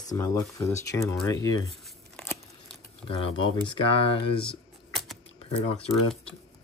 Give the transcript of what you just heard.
This is my look for this channel right here. Got Evolving Skies, Paradox Rift,